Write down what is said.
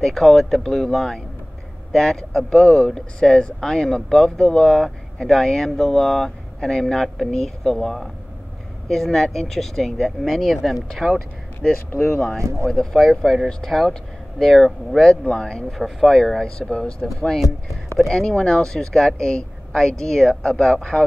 They call it the blue line. That abode says, I am above the law, and I am the law, and I am not beneath the law. Isn't that interesting that many of them tout this blue line, or the firefighters tout their red line for fire, I suppose, the flame, but anyone else who's got a idea about how